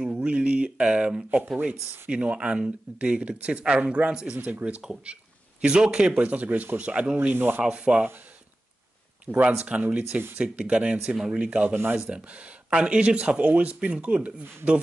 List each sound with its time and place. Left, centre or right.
0.0 s speech: right
4.4 s speech: right; by 6.2 s centre
6.2 s speech: right
7.3 s speech: right
7.6 s speech: right
9.2 s speech: right
11.7 s speech: right
12.6 s speech: right